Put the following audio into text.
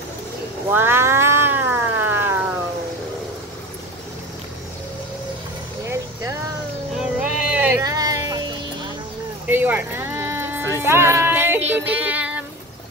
Wow. Here we go. All right. Bye. Here you are. Bye. Thank you, ma'am.